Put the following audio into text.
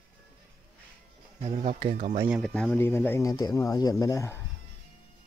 Đây bên góc kia có mấy anh em Việt Nam đi bên đấy, nghe tiếng nói chuyện bên đấy.